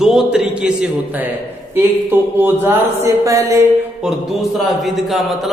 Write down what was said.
दो तरीके से होता है, एक तो औजार से पहले और दूसरा विद का मतलब।